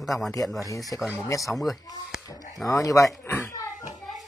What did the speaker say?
Ta hoàn thiện và thì sẽ còn 1m60. Nó như vậy.